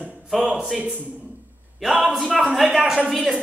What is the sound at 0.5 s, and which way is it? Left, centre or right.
Speech, centre.